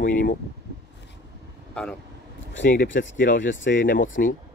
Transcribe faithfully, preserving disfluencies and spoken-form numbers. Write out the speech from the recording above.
Jinému? Ano. Už jsi někdy předstíral, že jsi nemocný?